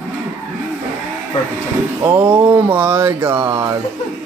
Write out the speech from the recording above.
Perfect. Oh my god.